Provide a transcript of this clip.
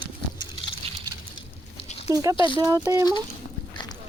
ఇంకా పెద్ద అవుతాయేమో.